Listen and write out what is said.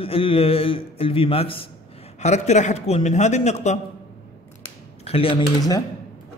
ال V max؟ حركتي راح تكون من هذه النقطة، خلي اميزها.